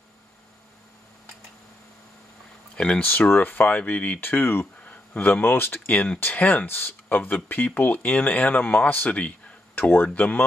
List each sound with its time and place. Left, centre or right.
2.7 s speech: centre
3.1 s speech: left